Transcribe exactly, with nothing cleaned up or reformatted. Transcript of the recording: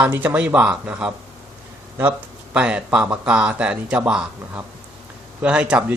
อันนี้จะไม่บากนะครับ นะครับแปดปากปากกา แต่อันนี้จะบากนะครับ เพื่อให้จับ